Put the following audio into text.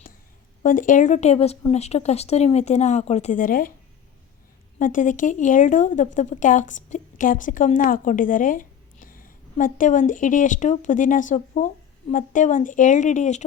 ಒಂದು 2 ಟೇಬಲ್ ಸ್ಪೂನಷ್ಟು ಕಸ್ತೂರಿ ಮೆಥಿನ ಹಾಕ್ಕೊಳ್ತಿದ್ದಾರೆ. ಮತ್ತು ಇದಕ್ಕೆ 2 ದಪ್ಪ ದಪ್ಪ ಕ್ಯಾಪ್ಸಿಕಮ್ನ ಹಾಕ್ಕೊಂಡಿದ್ದಾರೆ. ಮತ್ತು ಒಂದು ಇಡಿಯಷ್ಟು ಪುದೀನ ಸೊಪ್ಪು, ಮತ್ತು ಒಂದು 2 ಇಡಿಯಷ್ಟು.